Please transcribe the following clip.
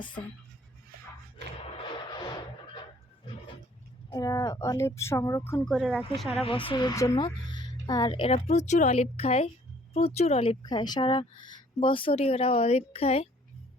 আছে। এরা অলিভ সংরক্ষণ করে রাখে সারা বছরের জন্য। আর এরা প্রচুর অলিভ খায়, প্রচুর অলিভ খায়, সারা বছরই ওরা অলিভ খায়।